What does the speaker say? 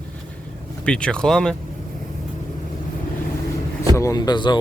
Під чехлами. Салон без.